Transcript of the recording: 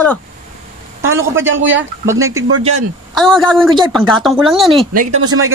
Talo ka pa dyan, kuya. Magnetic board dyan. Ano nga gagawin ko dyan? Panggatong ko lang yan eh. Nakikita mo si Michael.